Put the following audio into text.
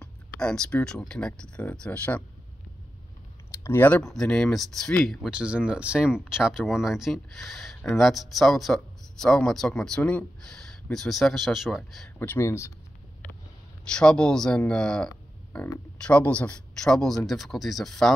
And spiritual, connected to Hashem. And the name is Tzvi, which is in the same chapter 119, and that's Tsar Matzok Matsuni Mitzvosecha Shashuai, which means troubles and difficulties have found.